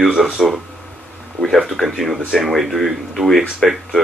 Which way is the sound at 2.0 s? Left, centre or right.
Centre.